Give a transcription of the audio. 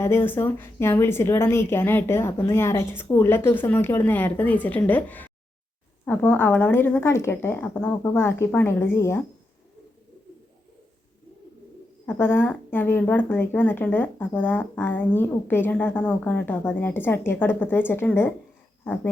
ദിവസവും ഞാൻ വിളിച്ചിട്ട് ഇവിടെ നീക്കാനായിട്ട്. അപ്പോൾ ഇന്ന് ഞായറാഴ്ച സ്കൂളിലെ ദിവസം നോക്കി അവൾ നേരത്തെ നീച്ചിട്ടുണ്ട്. അപ്പോൾ അവളവിടെ ഇരുന്ന് കളിക്കട്ടെ. അപ്പോൾ നമുക്ക് ബാക്കി പണികൾ ചെയ്യാം. അപ്പോൾ അതാ ഞാൻ വീണ്ടും അടുക്കളയിലേക്ക് വന്നിട്ടുണ്ട്. അപ്പോൾ അതാ ഇനി ഉപ്പേരി ഉണ്ടാക്കാൻ നോക്കുകയാണ് കേട്ടോ. അപ്പോൾ അതിനായിട്ട് ചട്ടിയൊക്കെ അടുപ്പത്ത് വെച്ചിട്ടുണ്ട്. അപ്പോൾ.